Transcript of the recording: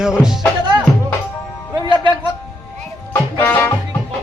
দাদা, রবিবার ব্যাংকত।